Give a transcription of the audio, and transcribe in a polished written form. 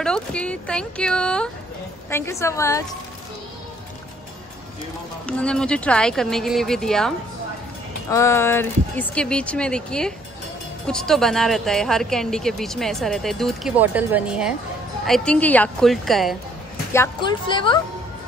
Okay, thank you, thank you so much. उन्होंने मुझे try करने के लिए भी दिया। और इसके बीच में देखिए कुछ तो बना रहता है, हर कैंडी के बीच में ऐसा रहता है। दूध की बॉटल बनी है, I think ये याकुल्ट का है, याकुल्ट फ्लेवर।